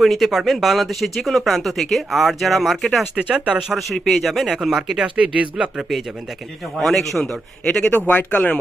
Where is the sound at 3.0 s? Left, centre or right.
Centre.